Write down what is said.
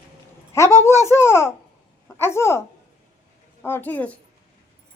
হ্যাঁ বাবু, আসো আসো। ও ঠিক আছে।